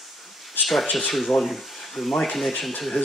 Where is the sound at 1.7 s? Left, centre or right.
Centre.